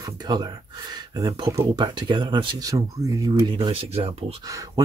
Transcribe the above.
Different color and then pop it all back together. And I've seen some really, really nice examples. One